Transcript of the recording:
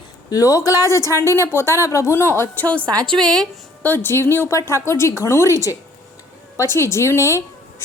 લોકલાજ છાંડીને પોતાના પ્રભુનો અચ્છવ સાચવે તો જીવની ઉપર ઠાકોરજી ઘણું રીઝે. પછી જીવને.